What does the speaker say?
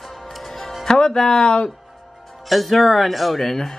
How about Azura and Odin?